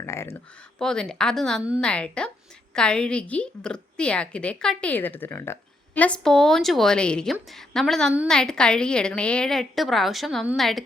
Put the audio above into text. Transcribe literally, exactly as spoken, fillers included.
ഉണ്ടായിരുന്നു പോത്തിന്റെ. അത് നന്നായിട്ട് കഴുകി വൃത്തിയാക്കി ഇതേ കട്ട് ചെയ്തെടുത്തിട്ടുണ്ട്. നല്ല സ്പോഞ്ച് പോലെ ഇരിക്കും. നമ്മൾ നന്നായിട്ട് കഴുകിയെടുക്കണം. ഏഴ് എട്ട് പ്രാവശ്യം നന്നായിട്ട്.